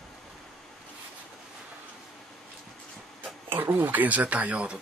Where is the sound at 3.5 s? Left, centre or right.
Right.